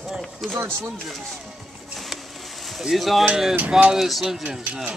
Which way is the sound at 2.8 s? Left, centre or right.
Centre.